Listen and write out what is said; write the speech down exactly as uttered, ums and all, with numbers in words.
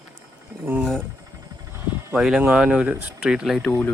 ഇങ്ങ് വയലെങ്ങാനും ഒരു street light പോലും.